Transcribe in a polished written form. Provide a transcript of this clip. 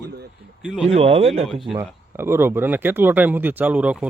Kilo આવે ને ટૂંકમાં. હા, બરોબર. અને કેટલો ટાઈમ સુધી ચાલુ રાખવાનું?